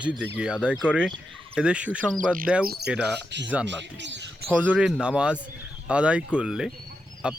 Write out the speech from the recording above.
মসজিদে গিয়ে আদায় করে, এদের সুসংবাদ দেও, এরা জান্নাতি। ফজরের নামাজ আদায় করলে।